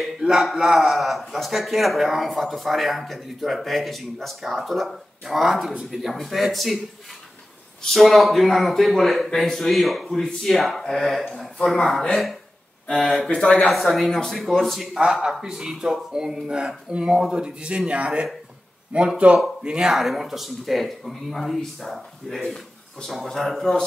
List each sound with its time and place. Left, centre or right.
0.2 s a man's voice: centre
7.8 s a man's voice: centre
13.3 s speech: centre
13.7 s a man's voice: centre
15.2 s speech: centre
19.9 s a man's voice: centre
22.4 s a sound: centre
23.0 s a man's voice: centre